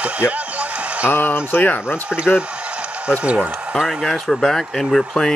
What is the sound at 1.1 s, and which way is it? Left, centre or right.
Speech, left.